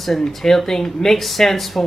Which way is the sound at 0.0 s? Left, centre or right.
Centre.